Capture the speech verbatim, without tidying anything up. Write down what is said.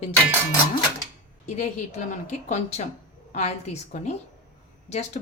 Open చేస్తున్నాను. ఇదే హీట్లో మనకి కొంచెం ఆయిల్ తీసుకొని జస్ట్.